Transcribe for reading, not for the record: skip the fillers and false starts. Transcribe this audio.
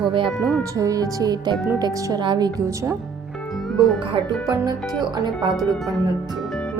હવે આપણું જોઈએ છે એ ટાઈપનું ટેક્સચર આવી ગયું છે. બહુ ઘાટું પણ નથી થયું અને પાતળું પણ નથી થયું.